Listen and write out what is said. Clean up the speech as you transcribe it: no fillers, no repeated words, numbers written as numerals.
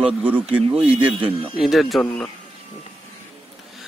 গরু কিনবো ঈদের জন্য। ঈদের জন্য।